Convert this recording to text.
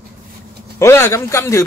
好啦，咁今條。